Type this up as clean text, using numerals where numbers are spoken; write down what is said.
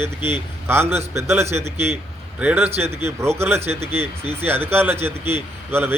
చేతికి, కాంగ్రెస్ పెద్దల చేతికి, ట్రేడర్స్ చేతికి, బ్రోకర్ల చేతికి, సీసీ అధికారుల చేతికి ఇవాళ.